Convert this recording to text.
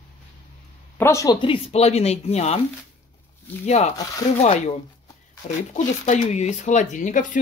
Прошло 3,5 дня. Я открываю рыбку, достаю ее из холодильника. Все.